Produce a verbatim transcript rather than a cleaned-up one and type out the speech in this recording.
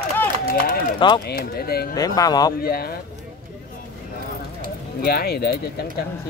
Tốt. Em để đen. Điểm ba một. Gái thì để cho trắng trắng.